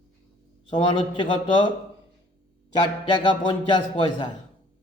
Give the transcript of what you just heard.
সমান হচ্ছে কত? 4 টাকা 50 পয়সা।